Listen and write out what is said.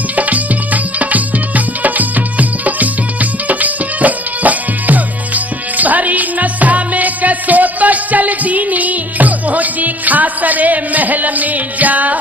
भरी नशा में कैसो तो चल दीनी, पहुंची खासरे महल में जा।